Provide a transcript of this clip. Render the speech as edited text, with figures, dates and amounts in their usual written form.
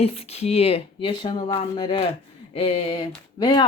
Eskiyi, yaşanılanları veya